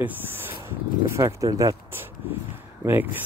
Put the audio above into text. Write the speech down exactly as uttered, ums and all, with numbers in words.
Is the factor that makes.